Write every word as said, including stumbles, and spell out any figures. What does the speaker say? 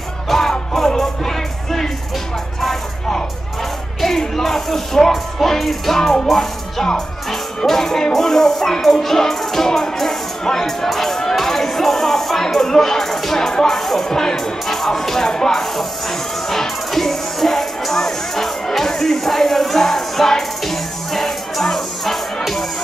Bipolar pink seats look like tiger paws. Eat lots of shark screens, I don't watching Jaws. Rap name Julio Franco, Chuck, John Texas Ranger. Ice on my finger, look like a slap box of paper. I slap box of paper. Tic tac toe. And these haters act like tic tac toe.